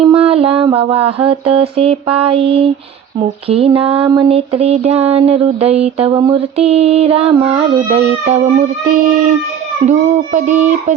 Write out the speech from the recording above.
माला वाहत से पायी. मुखी नाम नेत्री ध्यान, हृदयी तव मूर्ती रामा, हृदयी तव मूर्ती. धूप दीप.